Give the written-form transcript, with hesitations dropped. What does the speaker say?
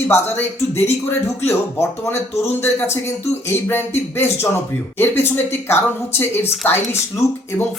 বাজারে একটু দেরি করে ঢুকলেও বর্তমানে তরুণদের কাছে কিন্তু এই ব্র্যান্ডটি বেশ জনপ্রিয়। এর পেছনে একটি কারণ হচ্ছে এর স্টাইলিশ লুক এবং